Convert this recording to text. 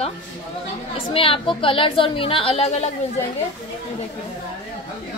इसमें आपको कलर्स और मीना अलग अलग मिल जाएंगे। ये देखिए।